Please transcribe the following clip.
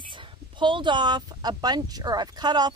Pulled off a bunch, or I've cut off